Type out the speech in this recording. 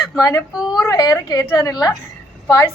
മനഃപൂർവ്വം എയർ കയറ്റാനുള്ള.